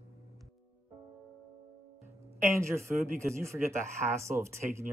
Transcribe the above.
And your food, because you forget the hassle of taking your